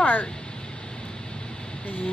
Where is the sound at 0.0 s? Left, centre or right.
Left.